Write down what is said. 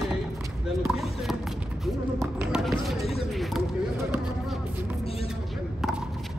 De los 7, uno no agarró nada de ahí, de lo que había afuera no agarró nada porque no había nada afuera.